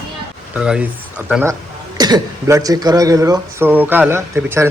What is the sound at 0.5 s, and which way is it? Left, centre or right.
Speech, centre.